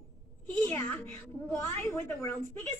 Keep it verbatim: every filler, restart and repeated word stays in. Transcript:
Yeah, why would the world's biggest